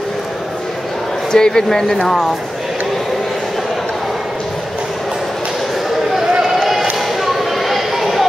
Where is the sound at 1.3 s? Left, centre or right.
Centre.